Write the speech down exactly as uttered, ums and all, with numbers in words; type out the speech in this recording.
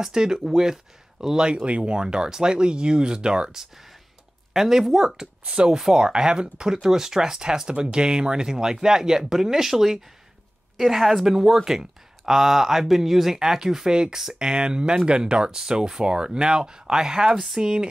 Tested with lightly worn darts, lightly used darts, and they've worked so far. I haven't put it through a stress test of a game or anything like that yet, but initially it has been working. Uh, I've been using AccuFakes and Mengun darts so far. Now, I have seen